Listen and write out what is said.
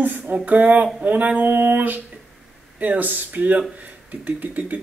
Encore, on allonge et inspire. Tic, tic, tic, tic, tic.